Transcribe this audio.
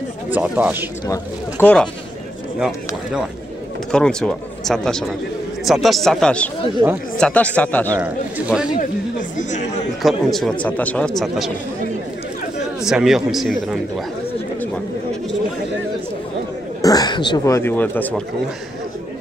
19. تبارك الله. ذكورة؟ لا، واحدة واحدة. ذكروا انتوا 19 19 19 19 19. تبارك الله. ذكر انتوا 19 19 950 درهم الواحد. تبارك الله. نشوفوا هذه والده تبارك الله.